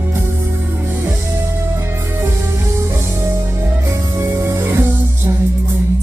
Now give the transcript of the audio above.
เข้าใจไหม